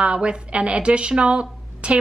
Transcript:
With an additional